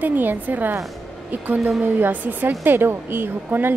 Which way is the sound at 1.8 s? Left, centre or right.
Right.